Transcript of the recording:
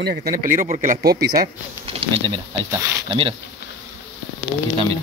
Únicas que están en peligro porque las puedo pisar. Vente, mira, ahí está. ¿La miras? Aquí está, mira.